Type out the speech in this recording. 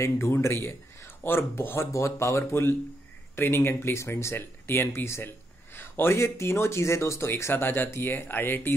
ढूंढ रही है और बहुत बहुत powerful training and placement cell, TNP cell. और ये तीनों चीजें दोस्तों एक साथ आ जाती है। IIT।